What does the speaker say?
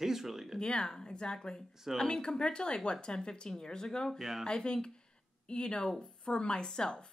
Tastes really good. Yeah, exactly. So I mean, compared to like what, 10, 15 years ago, Yeah. I think, for myself,